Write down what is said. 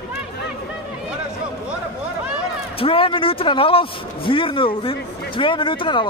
2 minuten en half, 4-0, Wim. 2 minuten en half.